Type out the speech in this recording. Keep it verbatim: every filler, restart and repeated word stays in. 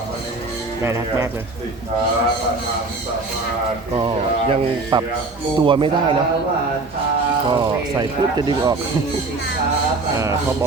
น่ารักมากเลย ก็ยังปรับตัวไม่ได้นะ ก็ใส่ปุ๊บจะดึงออก อ่าพอ